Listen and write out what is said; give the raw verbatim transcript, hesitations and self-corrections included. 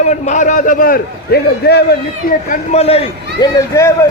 மாறாதவர். எங்கள் தேவன் நித்திய கன்மலை. எங்கள் தேவன்.